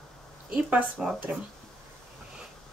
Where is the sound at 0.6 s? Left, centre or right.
Right.